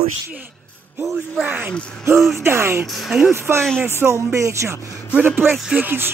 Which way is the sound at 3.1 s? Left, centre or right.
Centre.